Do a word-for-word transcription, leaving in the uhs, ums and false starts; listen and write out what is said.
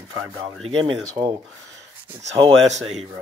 Five dollars. He gave me this whole, this whole essay he wrote.